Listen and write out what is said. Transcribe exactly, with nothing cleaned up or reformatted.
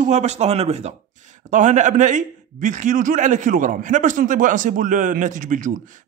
باش عطاوها لنا الوحدة، عطاوها لنا أبنائي بالكيلو جول على كيلوغرام. حنا باش نطيبوها نصيبوا الناتج بالجول.